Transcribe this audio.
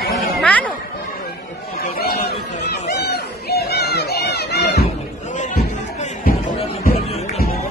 Manu.